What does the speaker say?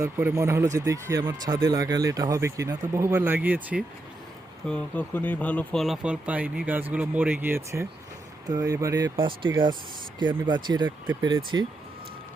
তারপরে মনে হলো যে দেখি আমার ছাদে লাগালে এটা হবে কিনা। তো বহুবার লাগিয়েছি, তো কখনোই ভালো ফলাফল পাইনি, গাছগুলো মরে গিয়েছে। তো এবারে 5টি গাছকে আমি বাঁচিয়ে রাখতে পেরেছি।